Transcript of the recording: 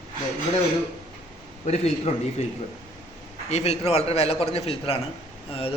ഇവിടെ ഒരു ഫിൽറ്ററുണ്ട്. ഈ ഫിൽറ്റർ വളരെ വില കുറഞ്ഞ ഫിൽറ്ററാണ്. അത്.